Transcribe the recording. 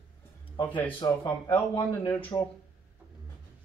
Okay, so from L1 to neutral,